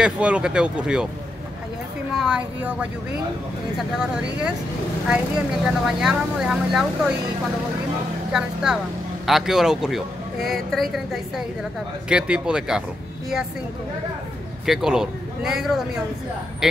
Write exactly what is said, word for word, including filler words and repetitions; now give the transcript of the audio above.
¿Qué fue lo que te ocurrió? Ayer fuimos al río Guayubín, en Santiago Rodríguez. Ahí río, mientras nos bañábamos, dejamos el auto y cuando volvimos ya no estaba. ¿A qué hora ocurrió? Eh, tres y treinta y seis de la tarde. ¿Qué tipo de carro? Kia cinco. ¿Qué color? Negro dos mil once.